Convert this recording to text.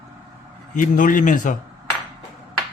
입 놀리면서.